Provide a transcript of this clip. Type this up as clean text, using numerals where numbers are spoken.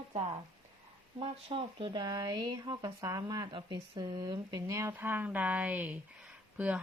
จ้ะ มักชอบตัวใดเฮาก็สามารถเอาไปเสริมเป็นแนวทางใด เพื่อ